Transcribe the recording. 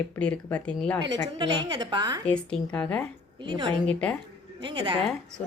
எப்படி இருக்குது பார்த்தீங்களா? டேஸ்டிங்காக எங்கள் பையன்கிட்ட.